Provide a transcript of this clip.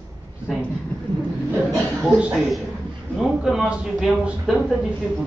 Sempre. Ou seja, nunca nós tivemos tanta dificuldade.